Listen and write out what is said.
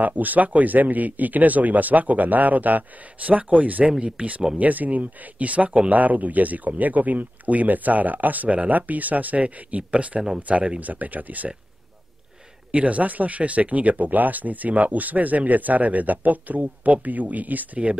U svakoj zemlji i knezovima svakoga naroda, svakoj zemlji pismom njezinim i svakom narodu jezikom njegovim, u ime cara Asvera napisa se i prstenom carevim zapečati se. I razaslaše se knjige po glasnicima u sve zemlje careve da potru, pobiju i istrijebe.